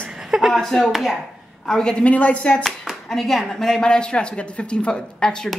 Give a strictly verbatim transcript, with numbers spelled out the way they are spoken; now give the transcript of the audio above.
Uh, so yeah, uh, we got the mini light sets, and again, might I, might I stress, we got the fifteen foot extra.